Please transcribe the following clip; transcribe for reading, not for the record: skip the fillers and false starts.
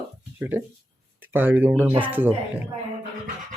छोटे पाय दुमडून मस्त झोपले.